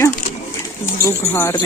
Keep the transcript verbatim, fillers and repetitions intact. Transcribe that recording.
Звук гарний.